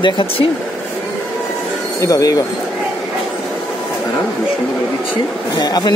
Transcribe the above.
দেখাচ্ছি, এভাবে এইভাবে। দাঁড়ান, আমি সুন্দর করে দিচ্ছি। হ্যাঁ, আপনি।